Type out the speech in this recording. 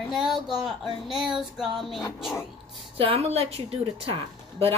Ernell's Gourmet Treats. So I'm gonna let you do the top, but